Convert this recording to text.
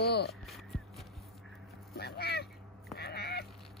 Mama. Mama.